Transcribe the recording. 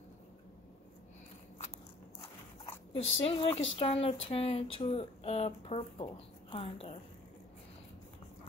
It seems like it's starting to turn into a purple, kind of.